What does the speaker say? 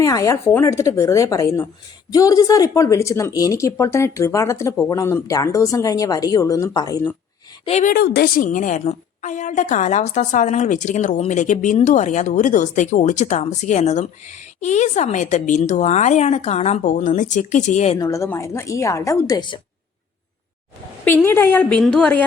അയാൾ ഫോൺ എടുത്തിട്ട് വെറുതെ പറയുന്നു, ജോർജ് സാർ ഇപ്പോൾ വിളിച്ചെന്നും എനിക്കിപ്പോൾ തന്നെ ട്രിവാൻഡ്രത്തിന് പോകണമെന്നും 2 ദിവസം കഴിഞ്ഞേ വരികയുള്ളൂ എന്നും പറയുന്നു. രവിയുടെ ഉദ്ദേശം ഇങ്ങനെയായിരുന്നു: അയാളുടെ കാലാവസ്ഥാ സാധനങ്ങൾ വെച്ചിരിക്കുന്ന റൂമിലേക്ക് ബിന്ദു അറിയാതെ ഒരു ദിവസത്തേക്ക് ഒളിച്ച് താമസിക്കുക എന്നതും ഈ സമയത്ത് ബിന്ദു ആരെയാണ് കാണാൻ പോകുന്നതെന്ന് ചെക്ക് ചെയ്യുക എന്നുള്ളതുമായിരുന്നു ഇയാളുടെ ഉദ്ദേശം. പിന്നീട് അയാൾ ബിന്ദു അറിയാതെ